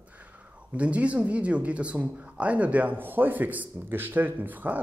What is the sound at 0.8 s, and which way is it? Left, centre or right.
Speech, centre.